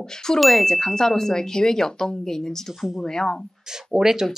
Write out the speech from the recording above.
앞으로의 이제 강사로서의 계획이 어떤 게 있는지도 궁금해요. 올해 좀.